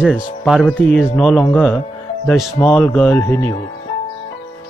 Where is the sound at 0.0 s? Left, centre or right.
Centre.